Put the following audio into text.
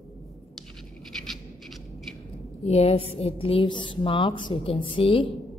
Yes, it leaves marks, you can see.